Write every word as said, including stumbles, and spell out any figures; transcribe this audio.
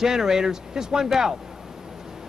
Generators, just one valve.